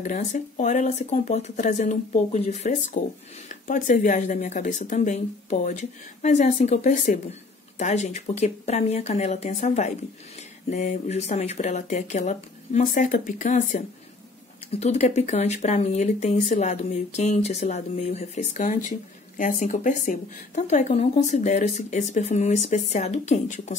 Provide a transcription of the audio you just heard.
Fragrância, ora ela se comporta trazendo um pouco de frescor. Pode ser viagem da minha cabeça também, pode, mas é assim que eu percebo, tá, gente? Porque pra mim a canela tem essa vibe, né? Justamente por ela ter uma certa picância, tudo que é picante, pra mim, ele tem esse lado meio quente, esse lado meio refrescante. É assim que eu percebo. Tanto é que eu não considero esse perfume um especiado quente. Eu